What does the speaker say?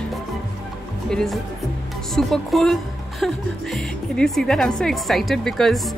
It is super cool. Can you see that? I'm so excited because